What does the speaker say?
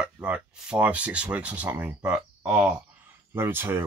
Like 5-6 weeks or something. But oh, let me tell you,